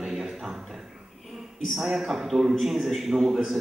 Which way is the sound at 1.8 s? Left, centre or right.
Centre.